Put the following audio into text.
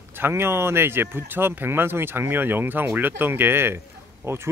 작년에 이제 부천 백만송이 장미원 영상 올렸던 게.